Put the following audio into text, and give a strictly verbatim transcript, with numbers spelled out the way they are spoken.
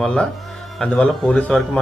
వల్ల అందువల్ల పోలీస్ వారికి.